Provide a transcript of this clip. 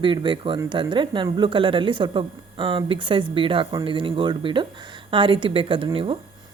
Bead ಬೇಕು ಅಂತಂದರೆ ನಾನು ಬ್ಲೂ ಕಲರಲ್ಲಿ ಸ್ವಲ್ಪ big size bead ಹಾಕ್ಕೊಂಡಿದ್ದೀನಿ, ಗೋಲ್ಡ್ ಬೀಡು. ಆ ರೀತಿ ಬೇಕಾದರೂ ನೀವು.